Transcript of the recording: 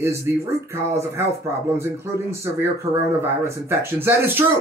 Is the root cause of health problems, including severe coronavirus infections. That is true.